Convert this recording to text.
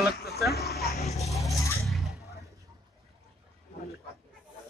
লাগতেছে।